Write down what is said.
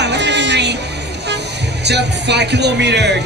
ว่าจะเป็นยังไง Just 5 kilometer.